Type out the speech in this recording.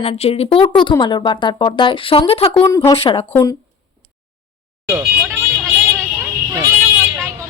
ব্যানার্জির রিপোর্ট, প্রথম আলোর বার্তার পর্দায়। সঙ্গে থাকুন, ভরসা রাখুন। মোটামুটি ভালোই হয়েছে, প্রায়।